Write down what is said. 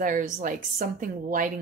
There's like something lighting